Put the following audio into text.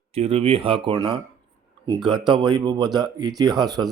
ತಿರುವಿ ಹಾಕೋಣ ಗತವೈಭವದ ಇತಿಹಾಸದ.